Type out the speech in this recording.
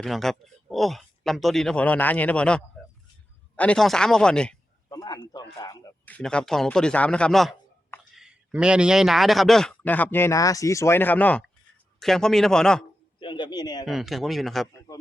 พี่น้องครับโอ้ลำตัวดีนะพ่อเนาะหนาใหญ่นะพ่อเนาะ อันนี้ทองสามบ่พ่อนี่ ประมาณ2-3ครับ พี่น้องครับทองลงตัวที่สามนะครับเนาะ แม่นี่ใหญ่หนาเด้อครับเด้อนะครับใหญ่หนาสีสวยนะครับเนาะ เครื่องพ่อมีนะพ่อเนาะ เครื่องก็มีเนี่ยครับ เครื่องพ่อมีพี่น้องครับ มันก็